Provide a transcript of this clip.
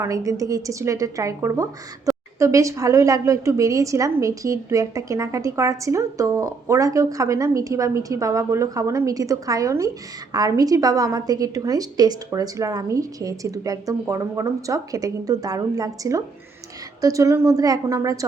অনেক দিন থেকে ইচ্ছে ছিল এটা ট্রাই করব। তো বেশ ভালোই লাগলো। একটু বেরিয়েছিলাম, মিঠির দু একটা কেনাকাটি করার ছিল, তো ওরা কেউ খাবে না, মিঠি বা মিঠির বাবা বললো খাবো না, মিঠি তো খায়ও নি। আর মিঠির বাবা আমার থেকে একটুখানি টেস্ট করেছিল, আর আমি খেয়েছি দুটো একদম গরম গরম চপ, খেতে কিন্তু দারুণ লাগছিল। তো চলুন বন্ধুরা, এখন আমরা।